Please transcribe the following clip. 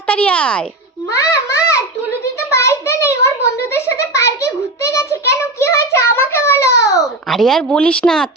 তাড়াতাড়ি আয়। মা মা, টুলুদি তো বাড়িতে নেই, ওর বন্ধুদের সাথে পার্কে ঘুরতে গেছে। কেন, কি হয়েছে আমাকে বলো। আরে আর বলিস না।